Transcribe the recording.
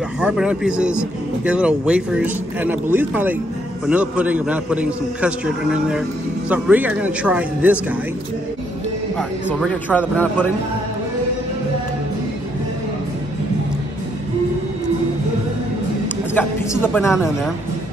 Hard banana pieces, get little wafers, and I believe probably like vanilla pudding or banana pudding, some custard in there. So we are going to try this guy. All right, so we're going to try the banana pudding. It's got pieces of banana in there.